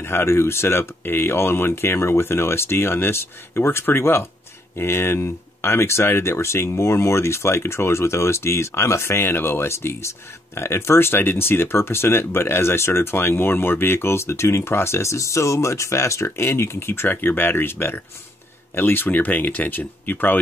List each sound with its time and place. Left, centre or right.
0.0 s speech: left